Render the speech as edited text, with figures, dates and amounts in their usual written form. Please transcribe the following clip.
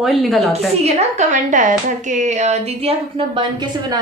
Oil निकल आता है। किसी के ना कमेंट आया था कि दीदी आप अपना बन कैसे बना।